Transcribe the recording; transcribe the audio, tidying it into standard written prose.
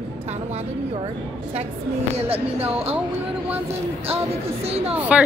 Tonawanda, New York. Text me and let me know, oh, we were the ones in the casino.